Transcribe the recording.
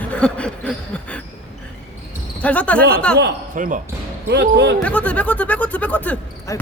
잘 섰다, 잘 섰다. 좋아. 설마. Good, good. 백코트, 백코트, 백코트, 백코트. 아이.